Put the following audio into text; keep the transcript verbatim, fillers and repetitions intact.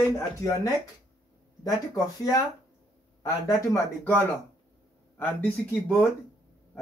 At your neck, that kofia and that madigolo and this keyboard.